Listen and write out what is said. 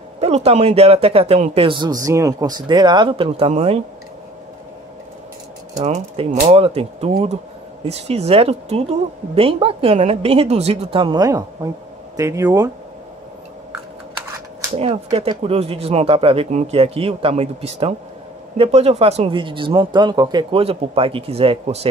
Pelo tamanho dela, até que ela tem um pesozinho considerável pelo tamanho. Então, tem mola, tem tudo. Eles fizeram tudo bem bacana, né? Bem reduzido o tamanho, ó. O interior. Eu fiquei até curioso de desmontar para ver como que é aqui, o tamanho do pistão. Depois eu faço um vídeo desmontando qualquer coisa pro pai que quiser consertar.